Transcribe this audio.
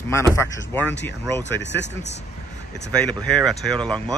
Manufacturer's warranty and roadside assistance. It's available here at Toyota Longmile.